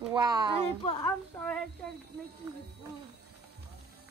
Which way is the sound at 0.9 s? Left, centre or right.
Centre.